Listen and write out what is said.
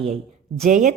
ஜெய.